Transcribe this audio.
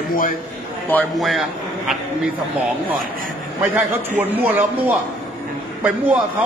มวยต่อยมวยอะหัดมีสมองหน่อยไม่ใช่เขาชวนมั่วแล้วมั่ว ไปมั่วเขา